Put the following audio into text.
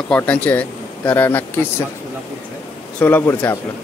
कॉटनचे आहे, तर नक्कीच सोलापूरचं आहे आपलं.